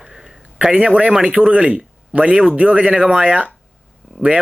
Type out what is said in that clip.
കഴിഞ്ഞ കുറേ മണിക്കൂറുകളിൽ വലിയ ഉദ്യോഗജനകമായ.